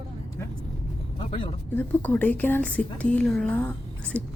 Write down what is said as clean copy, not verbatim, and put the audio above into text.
ഇതിപ്പോൾ കൊടൈക്കനാൽ സിറ്റിയിലുള്ള.